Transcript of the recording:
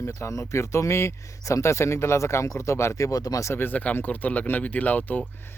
मित्रांनो, फिरतो मी, समता सैनिक दलाचं काम करतो, भारतीय बौद्ध महासभेचं काम करतो, लग्नविधी लावतो.